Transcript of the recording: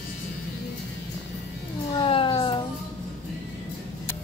Whoa.